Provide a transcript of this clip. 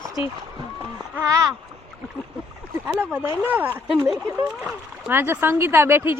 હા. હાલો બધા નાવા. મેં કીધું. માં જો સંગીતા બેઠી.